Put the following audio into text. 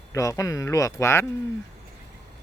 ดอกมันลวกหวาน